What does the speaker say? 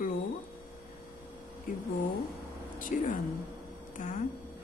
Flor e vou tirando, tá?